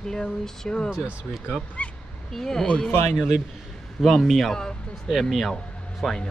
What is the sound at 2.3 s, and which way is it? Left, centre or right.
Speech, centre.